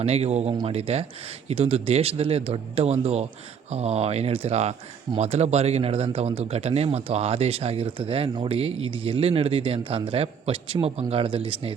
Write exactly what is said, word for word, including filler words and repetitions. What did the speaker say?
ಮನೆಗೆ ಹೋಗೋಂಗೆ ಮಾಡಿದೆ. ಇದೊಂದು ದೇಶದಲ್ಲೇ ದೊಡ್ಡ ಒಂದು ಏನು ಹೇಳ್ತೀರಾ, ಮೊದಲ ಬಾರಿಗೆ ನಡೆದಂಥ ಒಂದು ಘಟನೆ ಮತ್ತು ಆದೇಶ ಆಗಿರುತ್ತದೆ. ನೋಡಿ, ಇದು ಎಲ್ಲಿ ನಡೆದಿದೆ ಅಂತ ಅಂದರೆ ಪಶ್ಚಿಮ ಬಂಗಾಳದಲ್ಲಿ ಸ್ನೇಹಿತರೆ.